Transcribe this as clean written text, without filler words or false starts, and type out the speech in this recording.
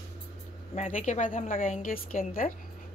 मैदे के बाद हम लगाएंगे इसके अंदर।